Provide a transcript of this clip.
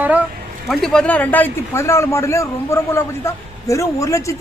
வண்டி பார்த்தீங்கன்னா 2014 மாடலு, ரொம்ப ரொம்ப லோ பட்ஜெட் தான். வெறும் ஒரு லட்சத்தி